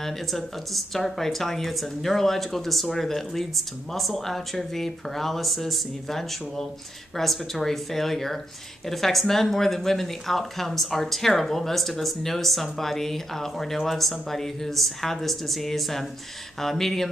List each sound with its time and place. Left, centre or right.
0.0 s speech: centre